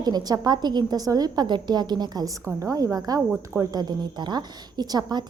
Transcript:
ಚಪಾತಿಗಿಂತ ಸ್ವಲ್ಪ ಗಟ್ಟಿಯಾಗಿಯೇ ಕಲಿಸ್ಕೊಂಡು ಇವಾಗ ಒತ್ಕೊಳ್ತಾ ಇದ್ದೀನಿ ಈ ಥರ. ಈ ಚಪಾತಿ.